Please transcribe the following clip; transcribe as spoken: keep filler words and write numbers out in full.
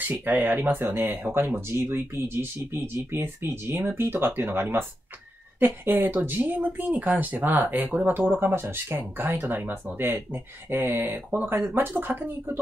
えー、ありますよね。他にもジーブイピー、ジーシーピー、ジーピーエスピー、ジーエムピーとかっていうのがあります。で、えっと、ジーエムピーに関しては、えー、これは登録販売者の試験外となりますので、ね、えー、ここの解説、まあ、ちょっと簡単にいくと、